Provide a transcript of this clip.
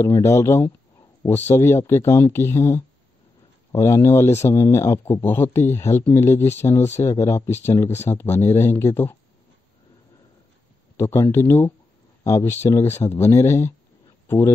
मैं डाल रहा हूँ वो सभी आपके काम की हैं और आने वाले समय में आपको बहुत ही हेल्प मिलेगी इस चैनल से, अगर आप इस चैनल के साथ बने रहेंगे तो। कंटिन्यू आप इस चैनल के साथ बने रहें, पूरे।